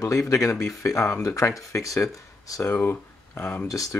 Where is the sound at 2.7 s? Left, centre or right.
Left.